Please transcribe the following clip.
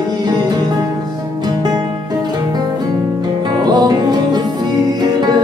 Years. Oh, the feeling.